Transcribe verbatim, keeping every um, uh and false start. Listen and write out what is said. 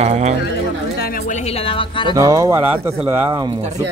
Ajá. Le voy a preguntar a mi abuela si la daba cara. No, barata se la dábamos.